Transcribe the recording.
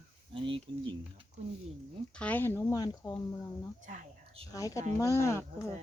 อันนี้คุณหญิงครับ คุณหญิง คล้ายหนุมานครองเมืองเนาะ ใช่ค่ะ คล้ายกันมาก เขาจะ